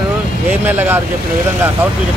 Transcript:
MLA గారు చెప్పిన విధంగా కౌన్సిల్.